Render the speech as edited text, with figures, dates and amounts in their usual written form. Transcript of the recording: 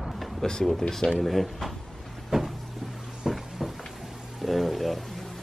Let's see what they saying in here. Damn, y'all.